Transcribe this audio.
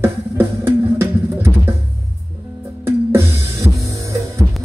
(no speech)